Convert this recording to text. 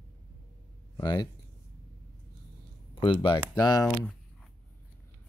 Right? Put it back down.